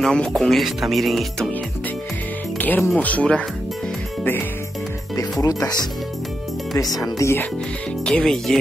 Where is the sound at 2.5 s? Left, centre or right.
Left.